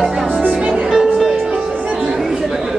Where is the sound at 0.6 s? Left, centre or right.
Right.